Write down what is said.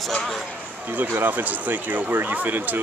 Sunday. You look at that offense and think, where you fit into